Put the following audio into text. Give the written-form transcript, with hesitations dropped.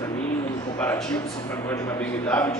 Para mim, um comparativo, se um caminhão de uma BMW.